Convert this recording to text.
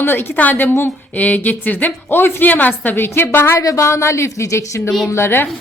Ona iki tane de mum getirdim. O üfleyemez tabii ki. Bahar ve Banu Ali üfleyecek şimdi mumları.